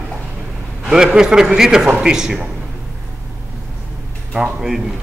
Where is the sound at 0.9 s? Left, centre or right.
Centre.